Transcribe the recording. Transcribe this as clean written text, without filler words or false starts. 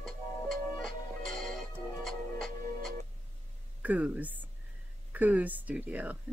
Coos Studio.